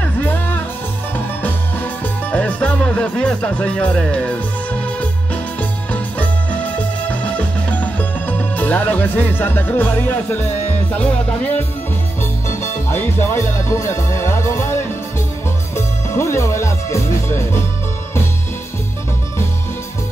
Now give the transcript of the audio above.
Estamos de fiesta, señores. Claro que sí, Santa Cruz María se le saluda también. Ahí se baila la cumbia también, ¿verdad, compadre? Julio Velázquez dice.